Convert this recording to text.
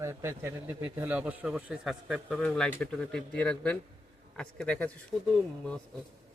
চ্যানেলটি পেতে হলে অবশ্যই অবশ্যই সাবস্ক্রাইব করবেন এবং লাইক বাটনে টিপ দিয়ে রাখবেন। আজকে দেখাচ্ছি শুধু।